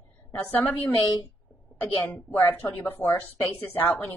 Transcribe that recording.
Now some of you may, again, where I've told you before, space this out when you